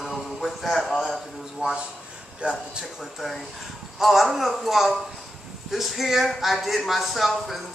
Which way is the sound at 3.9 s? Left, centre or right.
Centre.